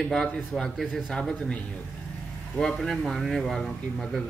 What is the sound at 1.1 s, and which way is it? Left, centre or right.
A man's voice, centre.